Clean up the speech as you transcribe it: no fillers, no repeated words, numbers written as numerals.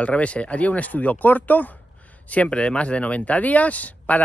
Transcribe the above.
Al revés, haría un estudio corto, siempre de más de 90 días, para